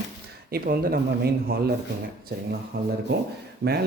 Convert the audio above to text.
இப்போ வந்து நம்ம மெயின் ஹாலில் இருக்கோங்க. சரிங்களா? ஹாலில் இருக்கோம். மேலே.